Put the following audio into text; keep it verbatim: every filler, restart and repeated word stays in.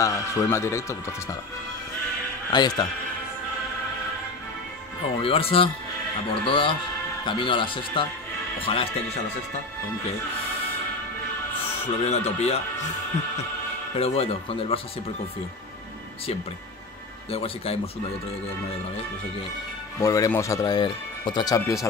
Subir más directo, entonces nada. Ahí está. Como mi Barça, a por todas, camino a la sexta. Ojalá este año sea la sexta, aunque uf, lo veo una utopía. Pero bueno, con el Barça siempre confío. Siempre. Da igual si caemos una y otra y otra y otra vez. Yo sé que volveremos a traer otra Champions a